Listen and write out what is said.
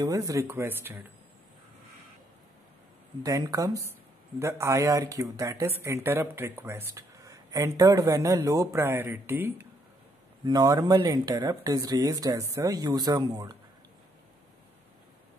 Is requested. Then comes the IRQ, that is interrupt request, entered when a low priority normal interrupt is raised as a user mode.